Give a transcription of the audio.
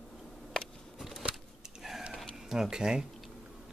Okay.